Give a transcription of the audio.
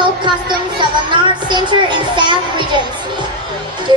Customs of the North, Central, and South regions.